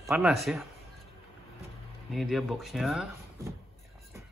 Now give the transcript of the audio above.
Panas ya. Ini dia boxnya.